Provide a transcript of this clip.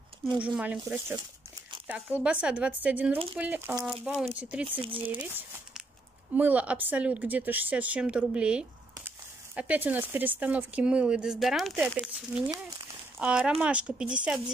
Мужу маленькую расческу. Так, колбаса 21 рубль, Баунти 39. Мыло Абсолют где-то 60 с чем-то рублей. Опять у нас перестановки мыла и дезодоранты, опять все меняют. А ромашка 59.